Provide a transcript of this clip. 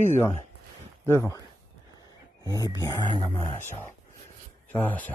Devant. Eh bien, gamin, ça.